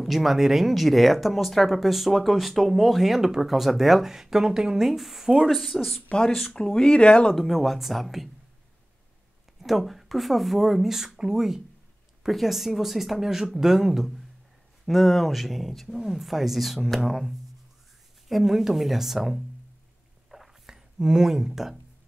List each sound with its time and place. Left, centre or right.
0.0 s speech: centre
6.1 s speech: centre
7.3 s speech: centre
9.6 s speech: centre
20.2 s a sound: centre